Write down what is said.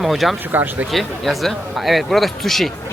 Hocam şu karşıdaki yazı. Ha, evet, burada sushi.